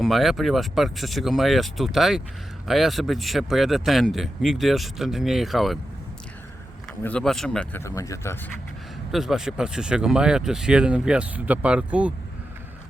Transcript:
Maja, ponieważ Park 3 Maja jest tutaj, a ja sobie dzisiaj pojadę tędy. Nigdy jeszcze tędy nie jechałem. Zobaczymy, jaka to będzie trasa. To jest właśnie Park 3 Maja, to jest jeden wjazd do parku.